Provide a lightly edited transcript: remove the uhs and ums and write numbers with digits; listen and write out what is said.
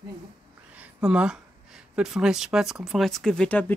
Mama, wird von rechts schwarz, kommt von rechts Gewitter.